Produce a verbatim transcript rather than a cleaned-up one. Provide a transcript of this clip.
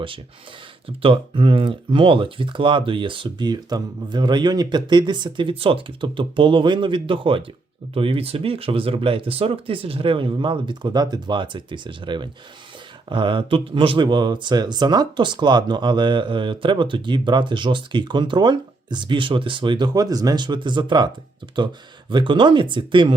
Тобто молодь відкладує собі там в районі п'ятдесяти відсотків, тобто половину від доходів. Тобто уявіть собі, якщо ви заробляєте сорок тисяч гривень, ви мали б відкладати двадцять тисяч гривень. Тут, можливо, це занадто складно, але треба тоді брати жорсткий контроль, збільшувати свої доходи, зменшувати затрати. Тобто в економіці ти